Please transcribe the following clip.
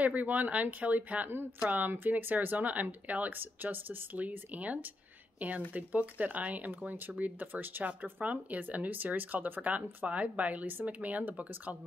Everyone, I'm Kelly Patton from Phoenix, Arizona. I'm Alex Justice Lee's aunt, and the book that I am going to read the first chapter from is a new series called The Forgotten Five by Lisa McMann. The book is called